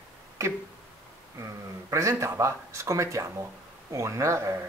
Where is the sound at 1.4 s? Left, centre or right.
Right.